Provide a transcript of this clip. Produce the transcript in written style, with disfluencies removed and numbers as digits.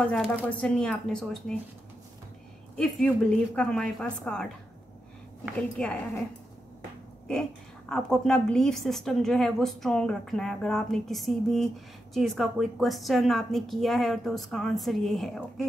ज़्यादा क्वेश्चन नहीं आपने सोचने। If you believe का हमारे पास कार्ड निकल के आया है। ओके, आपको अपना बिलीफ सिस्टम जो है वो स्ट्रॉन्ग रखना है। अगर आपने किसी भी चीज़ का कोई क्वेश्चन आपने किया है तो उसका आंसर ये है। ओके।